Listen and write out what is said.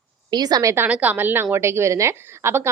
ഈ സമയത്താണ് കമലൻ അങ്ങോട്ടേക്ക് വരുന്നത്. അപ്പോൾ